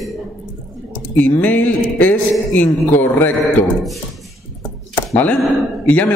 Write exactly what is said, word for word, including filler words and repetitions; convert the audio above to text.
Email es incorrecto, ¿vale? Y ya me